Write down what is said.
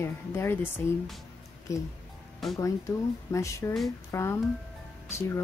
They're the same. Okay, we're going to measure from 0.